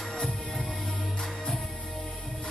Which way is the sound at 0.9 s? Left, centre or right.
Left.